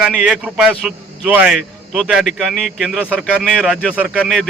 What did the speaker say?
आणि एक रुपया जो आहे तो त्या ठिकाणी केंद्र सरकारने, राज्य सरकारने.